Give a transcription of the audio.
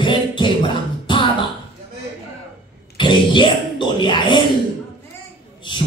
Mujer quebrantada, creyéndole a él. Su